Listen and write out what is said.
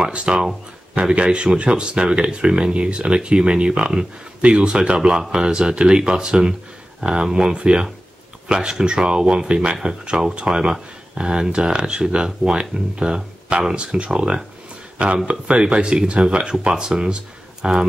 Right style navigation, which helps us navigate through menus, and a QMenu button. These also double up as a delete button, one for your flash control, one for your macro control, timer, and actually the white and balance control there. But fairly basic in terms of actual buttons.